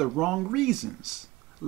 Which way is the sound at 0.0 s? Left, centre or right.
Centre.